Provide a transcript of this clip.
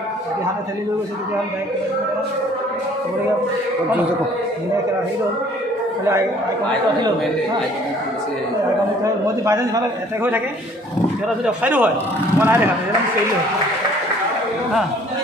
যদি হাতে ঠেলি লৈ গৈছে, তেতিয়াহ'লে ডাইৰেক্ট ক'বলগীয়া ধুনীয়াকৈ খেলা হেৰি হ'ল, খালি আই কণ্টেক্টটো ৰাখিলে হ'ল। আই কণ্টেক্ট। মই যদি বাই চান্স ইফালে এটেক হৈ থাকে, সিহঁতৰ যদি অফচাইডো হয়, মই নাই দেখা, তেতিয়াহ'লে মোক চিঞৰিলে হ'ল। হা।